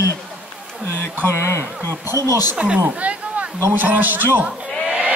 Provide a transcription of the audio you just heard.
뮤지컬 그 포머스 그룹 너무 잘하시죠?